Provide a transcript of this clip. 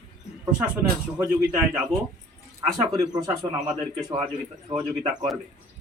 প্রশাসনের সহযোগিতায় যাব। আশা করি প্রশাসন আমাদেরকে সহযোগিতা করবে।